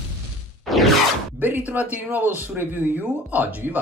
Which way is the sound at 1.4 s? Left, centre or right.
Right.